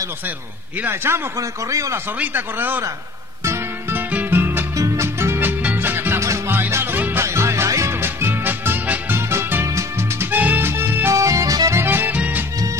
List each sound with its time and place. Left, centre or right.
0.8 s a man's voice: right
1.7 s a man's voice: right
2.1 s speech: right
4.1 s music: right
4.7 s music: right
6.2 s music: right
6.5 s music: right
9.1 s music: right
11.7 s music: right